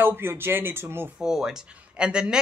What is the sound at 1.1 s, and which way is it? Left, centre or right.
Speech, centre.